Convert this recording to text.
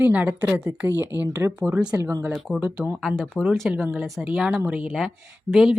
நடத்துறதுக்கு என்று பொருள் செல்வங்களை கொடுத்தும் அந்த பொருள் செல்வங்களை சரியான முறையில் வேள்வி.